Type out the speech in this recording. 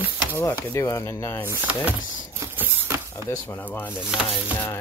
Oh look, I do own a 9.6. Oh, this one I wanted a 9.9.